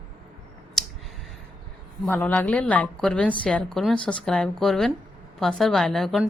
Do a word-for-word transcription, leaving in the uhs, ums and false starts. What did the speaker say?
ভালো লাগলে লাইক করবেন, শেয়ার করবেন, সাবস্ক্রাইব করবেন, পাশের বেল আইকন।